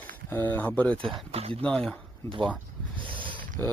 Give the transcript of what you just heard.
Габарити під'єднаю два.